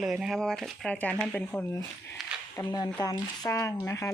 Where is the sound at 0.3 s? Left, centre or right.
Centre.